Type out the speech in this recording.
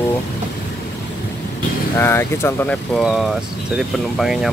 Nah, ini contohnya, Bos. Jadi penumpangnya.